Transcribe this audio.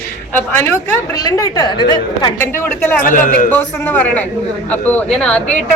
അപ്പൊ അനുവൊക്കെ ബ്രില്യന്റ് ആയിട്ട്, അതായത് കണ്ടന്റ് കൊടുക്കലാണല്ലോ ബിഗ് ബോസ് എന്ന് പറയണേ. അപ്പോ ഞാൻ ആദ്യമായിട്ട്.